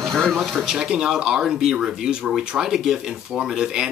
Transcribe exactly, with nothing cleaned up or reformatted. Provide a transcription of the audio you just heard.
Very much for checking out R and B Reviews, where we try to give informative and